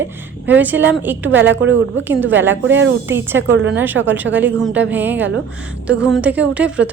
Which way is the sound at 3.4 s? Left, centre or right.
Right.